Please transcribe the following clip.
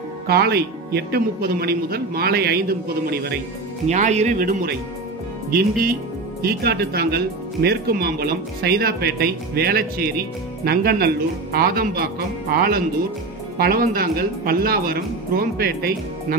காலை 8:30 மணி முதல் மாலை 5:30 மணி வரை. ஞாயிறு விடுமுறை. கிண்டி, ஈக்காட்டுத்தாங்கல், மேற்கு மாம்பலம், சைதாப்பேட்டை, வேளச்சேரி, நங்கநல்லூர், ஆதம்பாக்கம், ஆலந்தூர், பழவந்தாங்கல், பல்லாவரம், குரோம்பேட்டை,